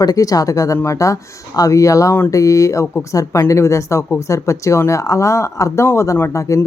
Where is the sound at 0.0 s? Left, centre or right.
Left.